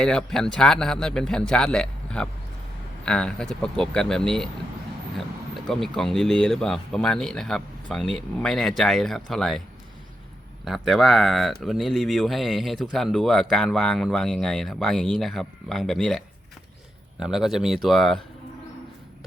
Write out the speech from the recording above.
นะครับแผ่นชาร์จนะครับนั่นเป็นแผ่นชาร์จแหละนะครับ ก็จะประกบกันแบบนี้ นะครับแล้วก็มีกล่องรีเลย์หรือเปล่าประมาณนี้นะครับ ฝั่งนี้ไม่แน่ใจนะครับเท่าไหร่ นะครับ แต่ว่าวันนี้รีวิวให้ทุกท่านดูว่าการวางมันวางยังไงนะครับ วางอย่างนี้นะครับ วางแบบนี้แหละ นะครับแล้วก็จะมีตัว